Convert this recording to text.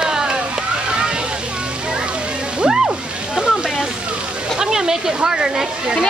Woo! Come on, Bass. I'm gonna make it harder next year.